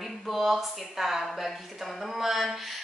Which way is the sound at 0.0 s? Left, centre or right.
Centre.